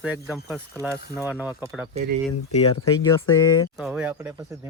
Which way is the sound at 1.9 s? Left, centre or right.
Right.